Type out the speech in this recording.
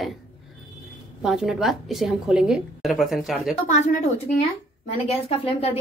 5 minute बाद इसे हम खोलेंगे। 15% चार्ज। तो 5 मिनट हो चुकी हैं, मैंने गैस का फ्लेम कर दिया।